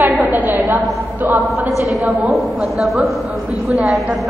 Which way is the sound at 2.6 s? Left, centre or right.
Centre.